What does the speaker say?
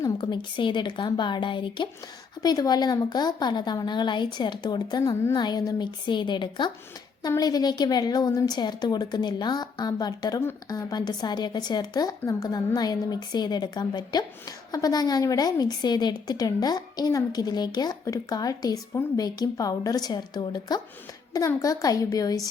നമുക്ക് മിക്സ് ചെയ്തെടുക്കാൻ പാടായിരിക്കും. അപ്പോൾ ഇതുപോലെ നമുക്ക് പല തവണകളായി ചേർത്ത് കൊടുത്ത് നന്നായി ഒന്ന് മിക്സ് ചെയ്തെടുക്കാം. നമ്മളിതിലേക്ക് വെള്ളമൊന്നും ചേർത്ത് കൊടുക്കുന്നില്ല. ആ ബട്ടറും പഞ്ചസാരയൊക്കെ ചേർത്ത് നമുക്ക് നന്നായി ഒന്ന് മിക്സ് ചെയ്തെടുക്കാൻ പറ്റും. അപ്പോൾ അതാ ഞാനിവിടെ മിക്സ് ചെയ്തെടുത്തിട്ടുണ്ട്. ഇനി നമുക്കിതിലേക്ക് ഒരു 1/4 teaspoon baking powder ചേർത്ത് കൊടുക്കാം. എന്നിട്ട് നമുക്ക് കൈ ഉപയോഗിച്ച്